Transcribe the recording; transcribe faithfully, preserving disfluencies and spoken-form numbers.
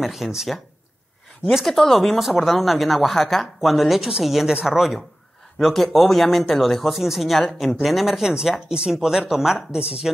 Emergencia? Y es que todo lo vimos abordando un avión a Oaxaca cuando el hecho seguía en desarrollo, lo que obviamente lo dejó sin señal en plena emergencia y sin poder tomar decisiones.